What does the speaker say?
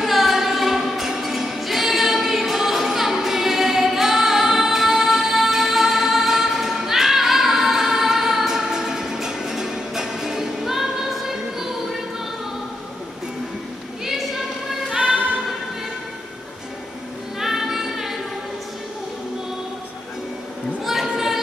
Rayo, llega mi voz también. Y cuando se cubre todo y se pueda ver la vida en un segundo, muestra.